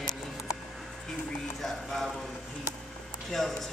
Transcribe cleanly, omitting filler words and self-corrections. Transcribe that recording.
He reads out the Bible and he tells us.